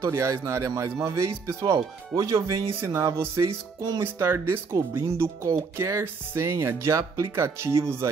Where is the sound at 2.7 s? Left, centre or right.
Right.